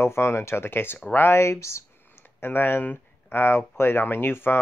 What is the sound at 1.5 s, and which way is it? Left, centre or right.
Speech, left.